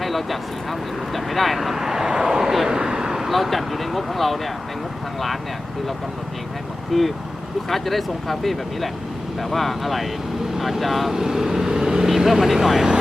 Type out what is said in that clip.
ให้เราจัด4-5 หมื่นมันจัดไม่ได้นะครับ ถ้าเกิดเราจัดอยู่ในงบของเราเนี่ยในงบทางร้านเนี่ยคือเรากำหนดเองให้หมดคือลูกค้าจะได้ทรงคาเฟ่แบบนี้แหละ แต่ว่าอะไรอาจจะ มีเพิ่มมานิดหน่อย